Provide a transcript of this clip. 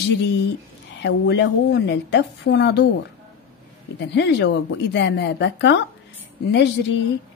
نجري حوله نلتف ندور. إذا هنا الجواب: إذا ما بكى نجري.